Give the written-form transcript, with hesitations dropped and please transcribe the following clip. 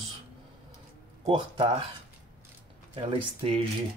Cortar, ela esteja.